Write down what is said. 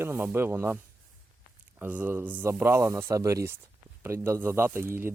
Аби вона забрала на себе ріст, задати їй.